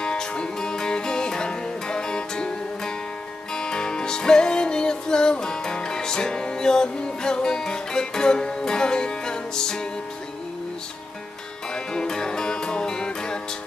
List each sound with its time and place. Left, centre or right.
0.0 s music: left
11.7 s music: centre